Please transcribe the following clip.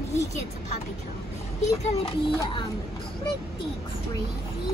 He gets a puppy cone. He's gonna be pretty crazy.